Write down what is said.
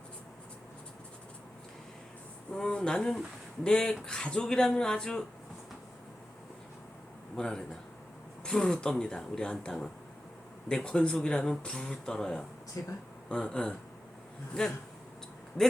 나는 내 가족이라면 아주 뭐라 그러나 부르르 떱니다. 우리 안땅은. 내 권속이라면 부르르 떨어요. 제가? 어. 그러니까 내